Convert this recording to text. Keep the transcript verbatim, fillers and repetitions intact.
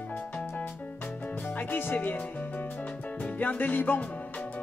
Aquí se viene. Il vient de Liban.